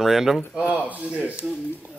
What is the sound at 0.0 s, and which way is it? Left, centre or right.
Speech, centre.